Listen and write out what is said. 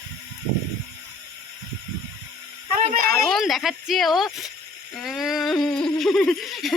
দারুণ দেখাচ্ছে ও।